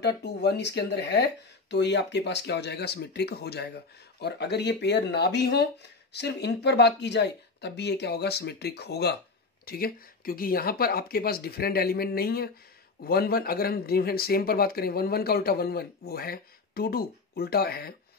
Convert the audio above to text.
2 1 इसके अंदर है तो ये आपके पास क्या हो जाएगा, सिमेट्रिक हो जाएगा। और अगर ये पेयर ना भी हो, सिर्फ इन पर बात की जाए तब भी ये क्या होगा, सिमेट्रिक होगा, ठीक है, क्योंकि यहाँ पर आपके पास डिफरेंट एलिमेंट नहीं है। 1 1 अगर हम डिफरेंट सेम पर बात करें, 1 1 का उल्टा 1 1 वो है, 2 2 उल्टा है।